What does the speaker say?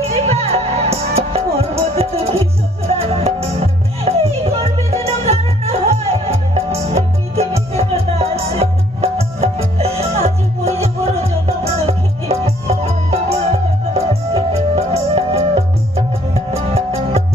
কৃপা। মোর মতো দুঃখী সন্তান এই গর্ভে যেন কারো না হয়, এই পৃথিবীতে যেন না আসে। আজ মুই যে বড় জনম দুঃখিনী, মুই যে বড় জনম দুঃখিনী।